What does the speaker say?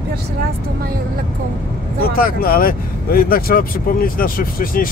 Pierwszy raz to mają lekką No tak, no ale no jednak trzeba przypomnieć nasze wcześniejsze.